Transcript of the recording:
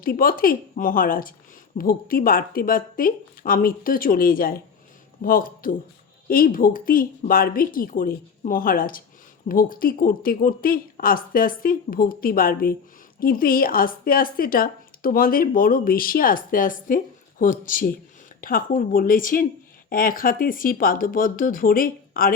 ভক্তিপথে মহারাজ, ভক্তি বাড়তে বাড়তে আমিত্ব চলে যায়। ভক্ত, এই ভক্তি বাড়বে কি করে? মহারাজ, ভক্তি করতে করতে আস্তে আস্তে ভক্তি বাড়বে, কিন্তু এই আস্তে আস্তেটা তোমাদের বড় বেশি আস্তে আস্তে হচ্ছে। ঠাকুর বলেছেন, এক হাতে শ্রী পাদপদ্ম ধরে আরেক।